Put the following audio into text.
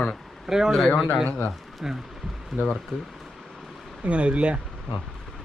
റയോണിലാണ്. ഇതിന്റെ വർക്ക് ഇങ്ങനെ വരില്ലേ? ആ.